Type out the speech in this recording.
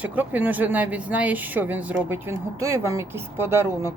Крок, він уже навіть знає, що він зробить. Він готує вам якийсь подарунок.